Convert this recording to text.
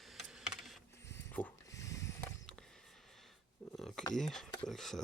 Фу. Так, і